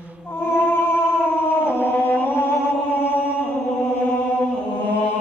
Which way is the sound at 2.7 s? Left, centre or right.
Left.